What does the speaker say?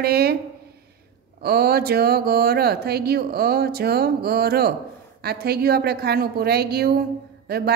અ જ ગ ર થઈ ગયું. અ જ ગ ર આ થઈ ગયું. આપણે ખાનું પુરાઈ ગયું. હવે.